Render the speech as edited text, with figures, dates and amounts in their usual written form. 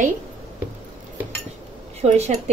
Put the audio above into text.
সরিষার।